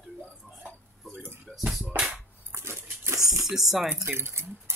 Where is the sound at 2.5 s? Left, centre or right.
Right.